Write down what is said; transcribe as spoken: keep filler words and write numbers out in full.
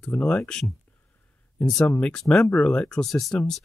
Of an election. In some mixed-member electoral systems,